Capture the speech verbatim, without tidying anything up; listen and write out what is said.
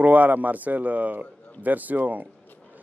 Rowara Marcel, version.